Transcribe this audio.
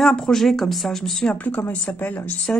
Un projet comme ça, je me souviens plus comment il s'appelle. J'essaierai.